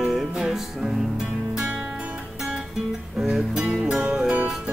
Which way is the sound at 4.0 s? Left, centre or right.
Right.